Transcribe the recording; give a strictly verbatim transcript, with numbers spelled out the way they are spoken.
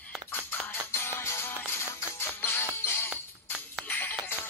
心もよ白く染まって。